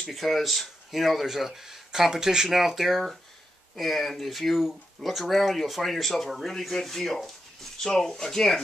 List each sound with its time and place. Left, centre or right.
0.1 s speech: centre